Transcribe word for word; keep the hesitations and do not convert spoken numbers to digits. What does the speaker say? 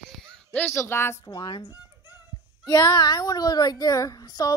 There's the last one. Yeah, I want to go right there. So.